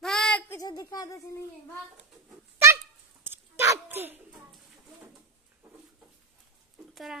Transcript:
भाग, कुछ दिखा दे नहीं है, भाग। Cut cut. तोरा।